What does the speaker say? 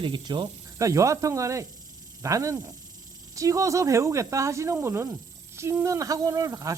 되겠죠. 그러니까 여하튼 간에 나는 찍어서 배우겠다 하시는 분은 찍는 학원을.